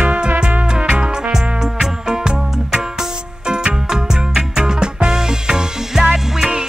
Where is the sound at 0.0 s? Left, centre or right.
Right.